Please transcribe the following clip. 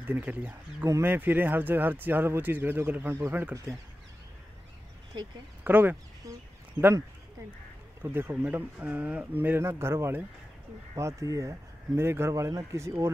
दिन के लिए घूमे फिरे, हर जगह, हर वो चीज़ करे जो गर्लफ्रेंड बॉयफ्रेंड करते हैं। ठीक है। करोगे? डन। तो देखो मैडम, मेरे ना घर वाले, बात ये है, मेरे घर वाले ना किसी और।